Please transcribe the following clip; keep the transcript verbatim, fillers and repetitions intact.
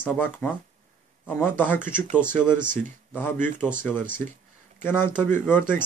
Bakma. Ama daha küçük dosyaları sil. Daha büyük dosyaları sil. Genel tabi Word.